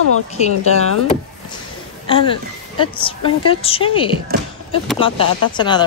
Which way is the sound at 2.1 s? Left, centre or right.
Centre.